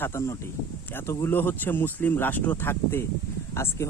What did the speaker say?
57টি। এতগুলো হচ্ছে মুসলিম রাষ্ট্র থাকতে আজকে।